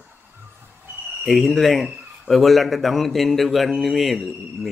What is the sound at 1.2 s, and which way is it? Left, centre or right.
Speech, centre.